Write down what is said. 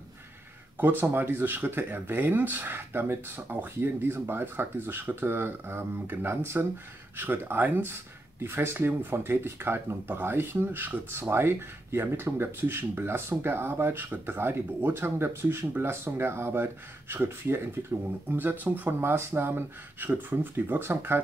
Kurz nochmal diese Schritte erwähnt, damit auch hier in diesem Beitrag diese Schritte genannt sind. Schritt 1, die Festlegung von Tätigkeiten und Bereichen. Schritt 2, die Ermittlung der psychischen Belastung der Arbeit. Schritt 3, die Beurteilung der psychischen Belastung der Arbeit. Schritt 4, Entwicklung und Umsetzung von Maßnahmen. Schritt 5, die Wirksamkeit.